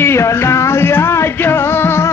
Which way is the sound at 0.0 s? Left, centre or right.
Left.